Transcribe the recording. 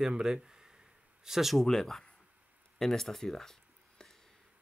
Diciembre se subleva en esta ciudad.